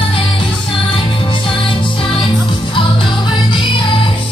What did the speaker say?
Shine, shine, shine all over the earth.